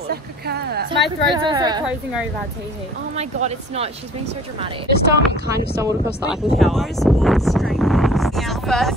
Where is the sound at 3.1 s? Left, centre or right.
Right.